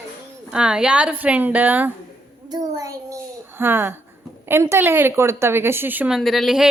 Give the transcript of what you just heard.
ಹಾಂ, ಯಾರು ಫ್ರೆಂಡ್? ಹಾಂ, ಎಂತೆಲ್ಲ ಹೇಳಿಕೊಡ್ತಾವೀಗ ಶಿಶು ಮಂದಿರಲ್ಲಿ?